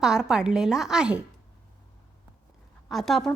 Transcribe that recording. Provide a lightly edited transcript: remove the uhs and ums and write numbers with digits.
पार पाडलेला आहे. आता आपण.